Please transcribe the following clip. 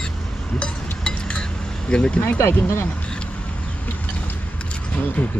ยังไม่กิน ให้ไก่กินก็ได้นะ